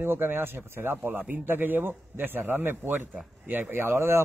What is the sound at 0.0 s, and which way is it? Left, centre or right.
A man's voice, right.